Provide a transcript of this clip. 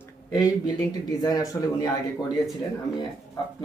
এই বিল্ডিংটির ডিজাইন আসলে উনি আগে করিয়েছিলেন। আমি।